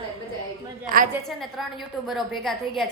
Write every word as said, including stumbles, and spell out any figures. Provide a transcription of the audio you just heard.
આજે છે ને ત્રણ યુટ્યુબરો ભેગા થઈ ગયા.